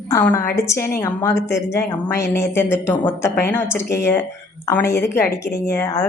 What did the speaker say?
அவனை அடித்தேன்னு எங்கள் அம்மாவுக்கு தெரிஞ்சால் எங்கள் அம்மா என்னையத்தான் திட்டும். ஒத்த பையனை வச்சுருக்கீங்க, அவனை எதுக்கு அடிக்கிறீங்க? அதை.